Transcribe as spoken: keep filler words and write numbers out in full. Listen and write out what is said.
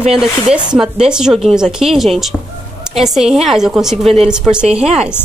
Venda aqui desses, desses joguinhos aqui, gente, é cem reais. Eu consigo vender eles por cem reais.